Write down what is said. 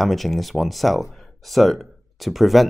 Damaging this one cell. So to prevent